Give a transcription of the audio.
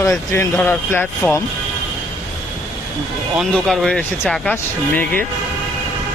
Train ধরার platform. অন্ধকার হয়ে এসেছে আকাশ মেঘে।